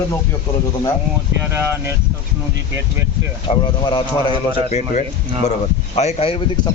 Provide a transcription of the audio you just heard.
નો ઉપયોગ કરો છો તમે આ? હું અત્યારે આ નેટસર્ફનું જે પેટવેટ છે. આપણા તમારા હાથમાં રહેલો છે પેટ વેટ. હા. બરોબર. આ એક આયુર્વેદિક.